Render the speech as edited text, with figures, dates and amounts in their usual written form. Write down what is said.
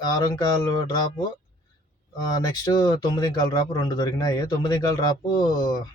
6 అంకాలు drop, next 9 ఇంకాల drop 2 దొరికినాయి. 9 ఇంకాల drop.